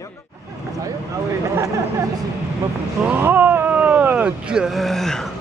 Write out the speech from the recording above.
Rock.